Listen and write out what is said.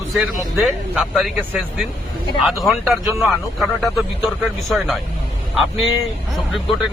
এর মধ্যে 4 তারিখে শেষ দিন, আধ ঘন্টার জন্য আনুক, কারণ এটা তো বিতর্কের বিষয় নয়। আপনি সুপ্রিম কোর্টের।